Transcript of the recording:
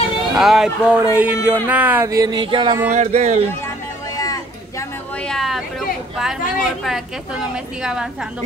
Ay, pobre indio, nadie, ni siquiera la mujer de él. Ya me voy a preocupar mejor para que esto no me siga avanzando.